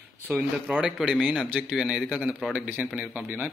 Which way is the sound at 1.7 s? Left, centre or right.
Centre.